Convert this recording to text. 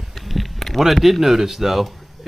What I did notice though